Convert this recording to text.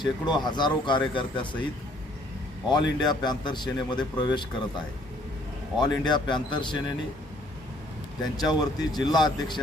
शेकडो हजारो कार्यकर्त्यासहित all India panther सेनेमध्ये प्रवेश करत आहे. All India panther सेनेने त्यांच्यावरती जिल्हा अध्यक्ष.